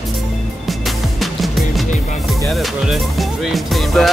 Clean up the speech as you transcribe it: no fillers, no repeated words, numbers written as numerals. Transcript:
Dream team back together, brother. Dream team back.